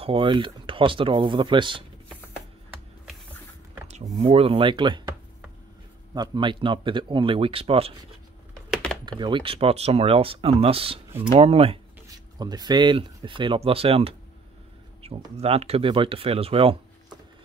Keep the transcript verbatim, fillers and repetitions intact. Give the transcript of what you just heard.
Coiled and twisted all over the place. So more than likely that might not be the only weak spot. It could be a weak spot somewhere else in this. And normally when they fail, they fail up this end. So that could be about to fail as well.